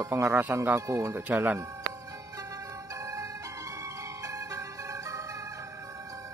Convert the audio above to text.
Pengerasan kaku untuk jalan.